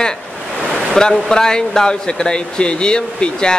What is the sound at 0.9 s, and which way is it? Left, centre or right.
Speech, centre.